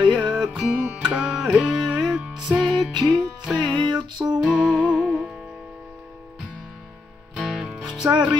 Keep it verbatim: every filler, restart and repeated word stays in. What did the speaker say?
く帰ってきてよと。二人。